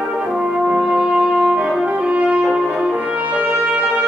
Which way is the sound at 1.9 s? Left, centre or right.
Right.